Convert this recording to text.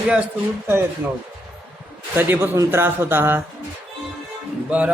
जास्त उठता येत नव्हतं. कधीपासून त्रास होता हा? 12.